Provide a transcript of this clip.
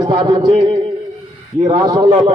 స్థాపించి ఈ రాష్ట్రంలో.